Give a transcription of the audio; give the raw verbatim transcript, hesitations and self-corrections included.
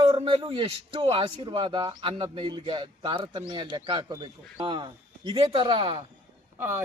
ಅವ್ರ ಮೇಲೂ ಎಷ್ಟು ಆಶೀರ್ವಾದ ಅನ್ನೋದನ್ನ ಇಲ್ಲಿಗೆ ತಾರತಮ್ಯ ಲೆಕ್ಕ ಹಾಕೋಬೇಕು. ಹಾ, ಇದೇ ತರ. ಆ,